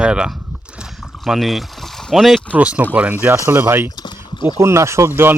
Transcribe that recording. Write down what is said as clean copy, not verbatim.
ভাইয়েরা মানে অনেক প্রশ্ন করেন যে আসলে ভাই উকুননাশক দেওয়ার।